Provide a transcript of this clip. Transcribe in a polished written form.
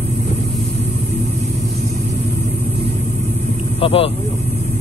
Papa.